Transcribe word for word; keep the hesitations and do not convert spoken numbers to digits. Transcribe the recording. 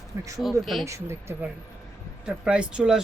অনেক সুন্দর কালেকশন দেখতে পারেন। এটার প্রাইস চলে আসবে।